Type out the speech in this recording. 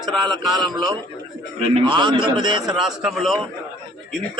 సంవత్సరాల కాలంలో ఆంధ్రప్రదేశ్ రాష్ట్రంలో ఇంత